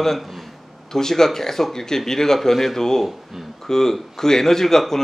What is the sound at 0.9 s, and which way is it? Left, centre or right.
Speech, centre.